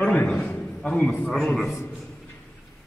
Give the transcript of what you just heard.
Арунас. Арунас. Арунас.